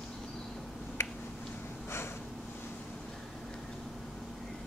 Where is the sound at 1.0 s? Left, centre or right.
Left.